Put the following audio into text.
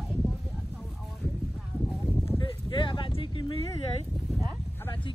គេអត់ដាក់ជីគីមីទេយាយអត់ដាក់ជី។